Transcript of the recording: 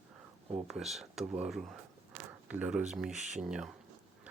Опис товару для розміщення.